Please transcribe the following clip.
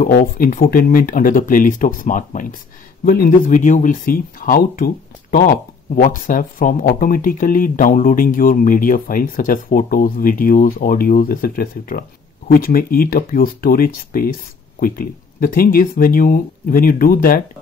Of infotainment under the playlist of SmartMinds. Well, in this video we'll see how to stop WhatsApp from automatically downloading your media files such as photos, videos, audios, etc., etc., which may eat up your storage space quickly. The thing is, when you do that,